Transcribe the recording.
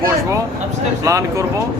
বসবো, প্ল্যান করব।